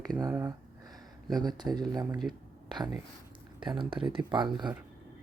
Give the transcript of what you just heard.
किनारा लगतचा जिल्हा म्हणजे ठाणे. त्यानंतर येते पालघर.